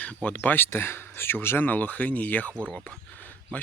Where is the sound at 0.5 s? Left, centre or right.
Left.